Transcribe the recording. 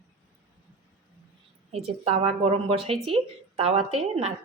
এই যে তাওয়া গরম বসাইছি, তাওয়াতে।